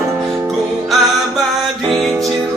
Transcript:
Ku abadi.